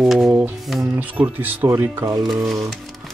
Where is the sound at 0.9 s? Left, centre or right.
Right.